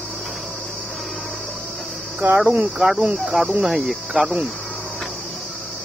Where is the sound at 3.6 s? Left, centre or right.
Centre.